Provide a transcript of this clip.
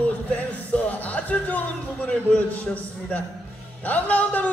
댄서 아주 좋은 부분을 보여주셨습니다. 다음 라운드로.